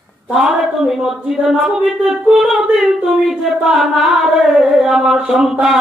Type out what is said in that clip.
তাহলে তুমি মসজিদে নববীতে কোনোদিন তুমি যেতা না রে আমার সন্তান।